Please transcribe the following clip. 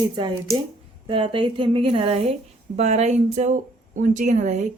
घ्यायचं आहे ते. तर आता इथे मी घेणार आहे 12 इंच उंची घेणार आहे.